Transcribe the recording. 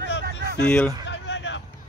Field.